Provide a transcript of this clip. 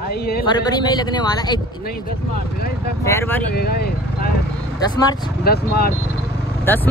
फरवरी में ही लगने वाला है। नहीं, 10 मार्च, फरवरी लगेगा ये। 10 मार्च, 10 मार्च, 10।